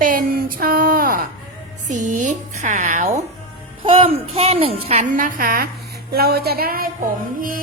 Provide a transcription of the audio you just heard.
เป็นช่อสีขาวเพิ่มแค่หนึ่งชั้นนะคะ เราจะได้ผมที่